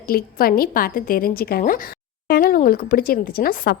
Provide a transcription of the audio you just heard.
Click பண்ணி பார்த்து தெரிஞ்சுக்கங்க. சேனல் உங்களுக்கு பிடிச்சிருந்துச்சுன்னா.